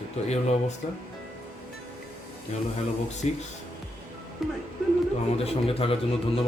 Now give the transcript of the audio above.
তো এই হলো অবস্থা, এই হলো হ্যালো বক্স 6। তো আমাদের সঙ্গে থাকার জন্য ধন্যবাদ।